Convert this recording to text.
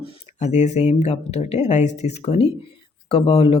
అదే same కప్పుతోటే rice తీసుకొని ఒక బౌల్లో.